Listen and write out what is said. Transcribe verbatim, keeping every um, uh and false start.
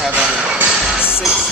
Have a six.